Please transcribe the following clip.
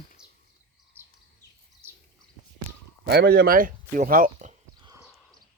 ไหมมาเยอะไหมกินของเขา